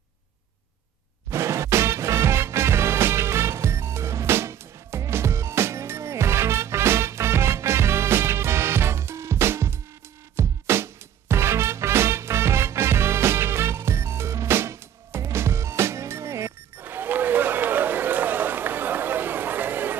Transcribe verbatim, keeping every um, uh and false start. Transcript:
(no speech)